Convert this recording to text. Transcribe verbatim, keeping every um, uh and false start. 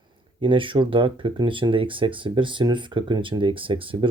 Yine şurada kökün içinde x eksi bir, sinüs kökün içinde x eksi bir.